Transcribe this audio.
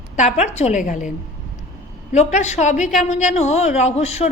তারপর চলে গেলেন। লোকটা সবই কেমন যেন রহস্য।